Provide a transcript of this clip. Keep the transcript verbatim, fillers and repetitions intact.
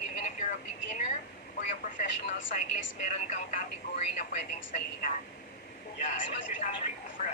Even if you're a beginner or you're a professional cyclist, meron kang category na pwedeng salihan. So Yeah, and it's not for.